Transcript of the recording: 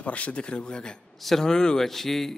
Waxbarashada dadka reer guuraaga. Sidan hore u dhawaajiyey.